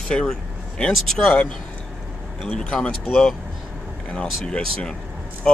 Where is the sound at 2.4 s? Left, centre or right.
Left.